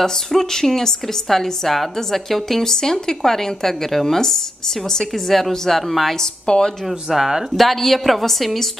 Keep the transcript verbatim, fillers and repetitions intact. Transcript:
As frutinhas cristalizadas, aqui eu tenho cento e quarenta gramas. Se você quiser usar mais, pode usar. Daria pra você misturar.